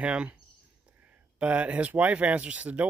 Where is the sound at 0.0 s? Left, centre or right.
Centre.